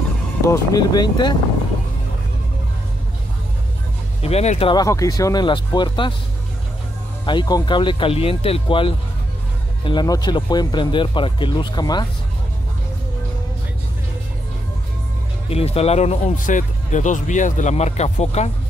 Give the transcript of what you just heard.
2020. Y vean el trabajo que hicieron en las puertas, ahí con cable caliente, el cual en la noche lo pueden prender para que luzca más. Y le instalaron un set de dos vías de la marca Focal.